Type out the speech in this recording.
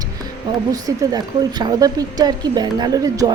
অবস্থিত। দেখো এই সারদাপীঠটা আর কি ব্যাঙ্গালোরের।